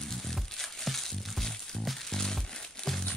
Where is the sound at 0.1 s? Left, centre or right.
Centre.